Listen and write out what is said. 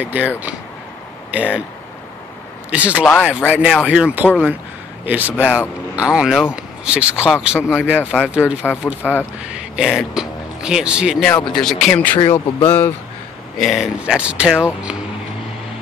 There. And this is live right now here in Portland. It's about, I don't know, 6 o'clock, something like that, 5:30, 5:45. And you can't see it now, but there's a chemtrail up above, and that's a tell.